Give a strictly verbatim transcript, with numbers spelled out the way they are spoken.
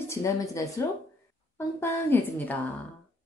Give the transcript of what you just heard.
지나면 지날수록 빵빵해집니다.